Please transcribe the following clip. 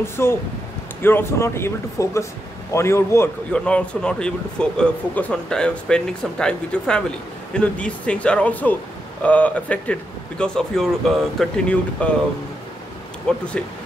Also, you're also not able to focus on your work. You're also not able to focus on time, spending some time with your family. These things are also affected because of your continued what to say,